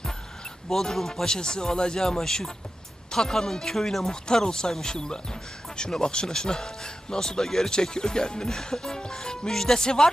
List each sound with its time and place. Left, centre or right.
0.7 s speech: centre